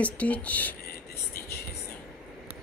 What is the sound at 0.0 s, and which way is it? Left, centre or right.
Speech, centre.